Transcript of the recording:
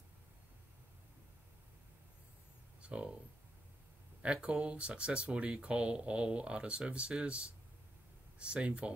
So echo successfully call all other services. Same for